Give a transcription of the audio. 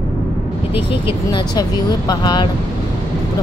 ये देखिए कितना अच्छा व्यू है, पहाड़।